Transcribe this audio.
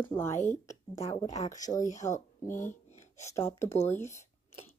Like, that would actually help me stop the bullies.